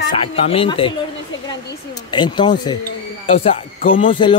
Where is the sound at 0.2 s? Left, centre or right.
Centre.